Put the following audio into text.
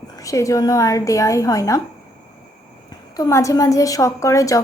সেজন্য আর দেওয়াই হয় না। তো মাঝে মাঝে শখ করে।